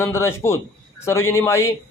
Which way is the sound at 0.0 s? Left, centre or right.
Centre.